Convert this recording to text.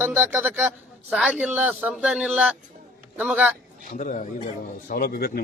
ತಂದಾಕದಕ್ಕ ಸಾಲಿಲ್ಲ, ಸಂವಿಧಾನ ಇಲ್ಲ ನಮಗ. ಅಂದ್ರೆ ಈಗ ಸೌಲಭ್ಯ ಬೇಕು.